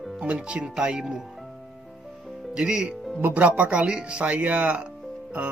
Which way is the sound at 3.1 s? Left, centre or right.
Right.